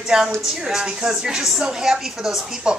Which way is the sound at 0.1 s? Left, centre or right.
Centre.